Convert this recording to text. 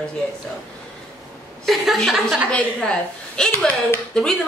Yet, so she made it pass. Anyway, the reason